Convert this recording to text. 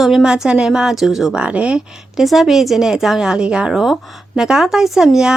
မြန်မာ channel မှာကြိုဆိုပါတယ်။တင်ဆက်ပေးခြင်းတဲ့အကြောင်းအရာလေးကတော့နဂါးသိုက်စက်များ။